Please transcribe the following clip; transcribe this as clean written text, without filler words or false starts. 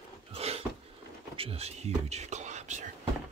Just huge collapse here.